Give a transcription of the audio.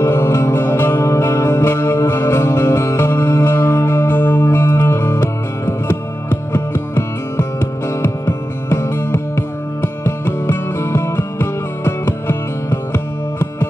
(no speech)